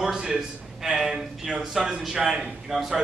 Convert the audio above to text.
Horses and the sun isn't shining. I'm sorry.